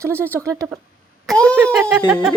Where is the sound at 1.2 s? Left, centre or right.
Centre.